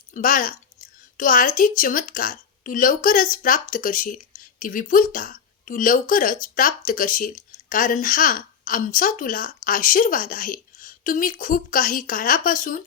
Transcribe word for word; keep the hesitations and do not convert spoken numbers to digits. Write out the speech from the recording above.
बाळा, तो आर्थिक चमत्कार तू लवकरच प्राप्त करशील. ती विपुलता तू लवकरच प्राप्त करशील, कारण हा आमचा तुला आशीर्वाद आहे. तुम्ही खूप काही काळापासून.